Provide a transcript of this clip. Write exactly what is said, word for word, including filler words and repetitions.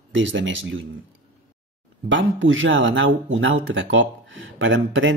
des de més lluny. Vam pujar a la nau un altre cop per emprendre.